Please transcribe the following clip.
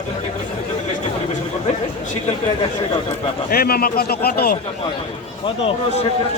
ডেকোরেশনের জন্য গেস্টে পরিবেশন করবে। সিঙ্গেল প্রাইস 100 টাকা থাকবে আপনার। এই মামা, কত কত কত? পুরো সেটটা।